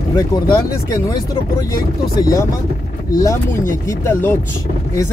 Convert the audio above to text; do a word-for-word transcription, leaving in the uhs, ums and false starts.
Recordarles que nuestro proyecto se llama La Muñequita Lodge. Es